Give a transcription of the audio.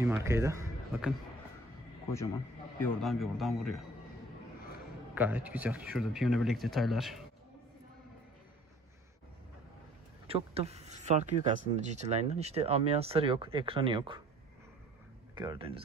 Arkayı da bakın kocaman, bir oradan bir oradan vuruyor. Gayet güzel. Şurada piyano black detaylar. Çok da farkı yok aslında GT Line'dan. İşte ambiyansları yok, ekranı yok. Gördüğünüz